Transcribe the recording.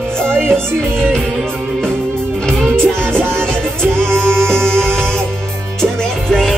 Oh, yes, it is. Tries hard every day to be free.